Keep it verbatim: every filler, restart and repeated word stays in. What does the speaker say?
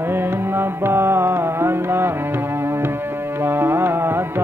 न बालमा।